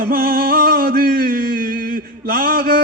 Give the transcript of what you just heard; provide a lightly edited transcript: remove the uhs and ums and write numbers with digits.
समाधी लाग.